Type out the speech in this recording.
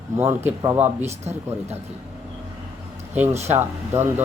মনকে প্রভাব বিস্তার করে থাকে। হিংসা, দ্বন্দ্ব।